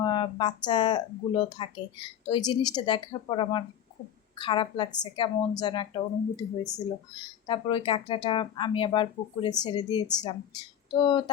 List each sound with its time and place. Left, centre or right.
0.0 s speech: centre
7.4 s speech: left